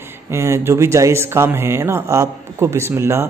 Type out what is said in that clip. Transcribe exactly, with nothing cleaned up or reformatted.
जो भी जायज़ काम है ना, आपको बिस्मिल्लाह।